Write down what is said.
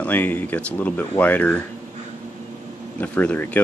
It gets a little bit wider the further it goes.